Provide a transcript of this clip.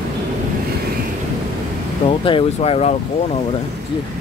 The hotel is right around the corner over there.